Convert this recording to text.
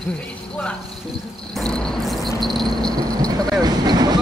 可以过了。